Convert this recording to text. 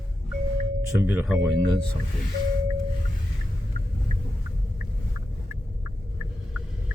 준비를 하고 있는 상태입니다.